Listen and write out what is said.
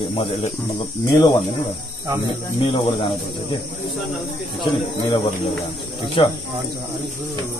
मजाले मतलब मेलो भन्दैन नि, मेलोबाट जानुपर्छ के, ठिक छ नि, मेलोबाट लिएर जान्छ, ठिक छ।